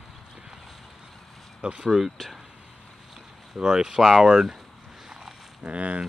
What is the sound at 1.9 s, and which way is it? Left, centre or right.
Speech, centre.